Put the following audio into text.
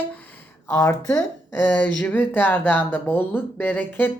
Artı Jüpiter'den de bolluk, bereket.